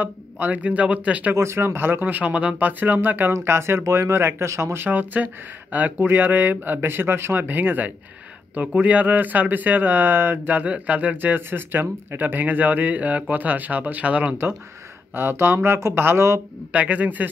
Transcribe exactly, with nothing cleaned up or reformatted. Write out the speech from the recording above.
অনেকদিন যাবৎ চেষ্টা করছিলাম, ভালো কোনো সমাধান পাচ্ছিলাম না, কারণ কাঁচের বয়মের একটা সমস্যা হচ্ছে কুরিয়ারে বেশিরভাগ সময় ভেঙে যায়। তো কুরিয়ার সার্ভিসের যাদের তাদের যে সিস্টেম, এটা ভেঙে যাওয়ারই কথা সাধারণত। তো আমরা খুব ভালো প্যাকেজিং।